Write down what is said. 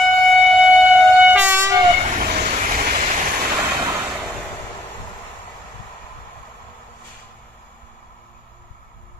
(no speech)